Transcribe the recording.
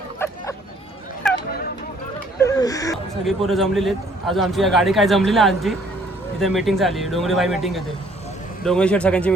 सगळी पोरं जमलेली आहेत. अजून आमची गाडी काय जमली नाही आमची. इथे मीटिंग झाली, डोंगरेबाई मीटिंग घेते, डोंगरे शेठ सगळ्यांची.